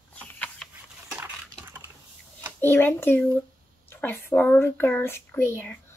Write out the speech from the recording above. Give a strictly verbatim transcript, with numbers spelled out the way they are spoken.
They went to Trafalgar Square.